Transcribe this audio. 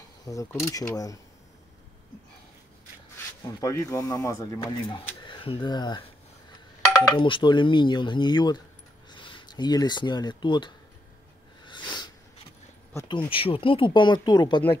Закручиваем. Он повидлом намазали малину. Да. Потому что алюминий, он гниет. Еле сняли тот. Потом что? Ну тут по мотору.